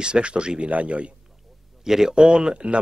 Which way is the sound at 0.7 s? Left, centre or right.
Right.